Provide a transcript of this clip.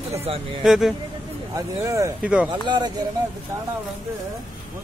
சாமி. ഏത്? அது ഇതോ? வல்லாரக்கீரைனா இது காணாவில் வந்து.